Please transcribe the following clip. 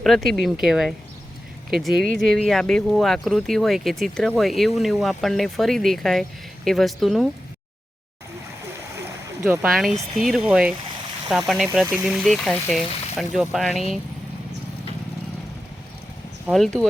પ્રતિબિંબ કહેવાય. કે જેવી જેવી આબેહૂબ આકૃતિ હોય કે ચિત્ર હોય, એવું ને એવું આપણને ફરી દેખાય એ વસ્તુનું. જો પાણી સ્થિર હોય તો આપણને પ્રતિબિંબ દેખાશે, પણ જો પાણી હલતું.